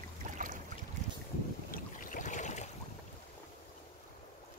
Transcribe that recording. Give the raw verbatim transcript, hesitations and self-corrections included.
(no speech)